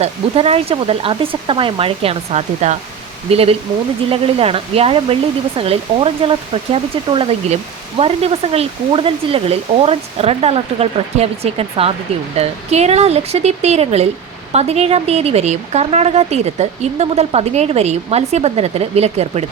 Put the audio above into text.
ബുധനാഴ്ച മുതൽ അതിശക്തമായ മഴയ്ക്കാണ് സാധ്യത. നിലവിൽ 3 ജില്ലകളിലാണ് വ്യാഴം, വെള്ളി ദിവസങ്ങളിൽ ഓറഞ്ച് അലർട്ട് പ്രഖ്യാപിച്ചിട്ടുള്ളതെങ്കിലും വരും ദിവസങ്ങളിൽ കൂടുതൽ ജില്ലകളിൽ ഓറഞ്ച്, റെഡ് അലർട്ടുകൾ പ്രഖ്യാപിച്ചേക്കാൻ സാധ്യതയുണ്ട്. കേരള, ലക്ഷദ്വീപ് തീരങ്ങളിൽ 17-ാം തീയതി വരെയും കർണാടക തീരത്ത് ഇന്ന് മുതൽ 17 വരെയും മത്സ്യബന്ധനത്തിന് വിലക്കേർപ്പെടുത്തി.